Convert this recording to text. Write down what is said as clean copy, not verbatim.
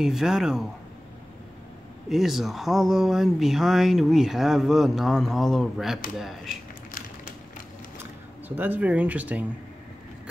Vado is a holo, and behind we have a non-holo Rapidash. So that's very interesting.